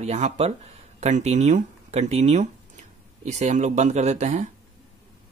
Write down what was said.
यहाँ पर continue, continue, इसे हम लोग बंद कर देते हैं।